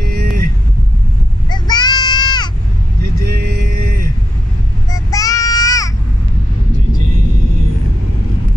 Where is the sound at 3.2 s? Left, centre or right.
Right.